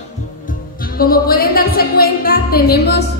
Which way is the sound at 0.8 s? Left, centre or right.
Left.